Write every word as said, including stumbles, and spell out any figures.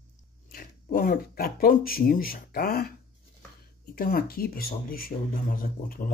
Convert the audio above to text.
Bom, tá prontinho já, tá? Então aqui, pessoal, deixa eu dar mais uma controlada.